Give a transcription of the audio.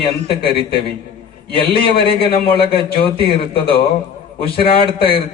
ಅಂತ ಕರಿತೇವೆ. ಎಲ್ಲಿಯವರೆಗೆ ನಮ್ಮೊಳಗ ಜ್ಯೋತಿ ಇರ್ತದೋ, ಉಸಿರಾಡ್ತಾ.